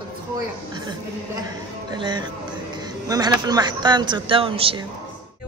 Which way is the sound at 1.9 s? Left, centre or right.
Centre.